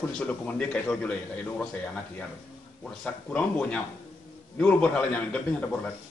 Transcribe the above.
Police le commandé kayitoo joo la, i ye taa, i ye domoroo saŋ, i ye a naati, i ye a domo. Woto sa, kuraŋo be wo ɲaama. Niŋ wolu borita a la ɲaameŋ, Gambia ɲanta bori la.